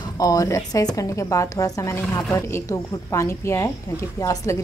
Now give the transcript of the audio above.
और एक्सरसाइज करने के बाद थोड़ा सा मैंने यहाँ पर एक दो घूंट पानी पिया है क्योंकि प्यास लग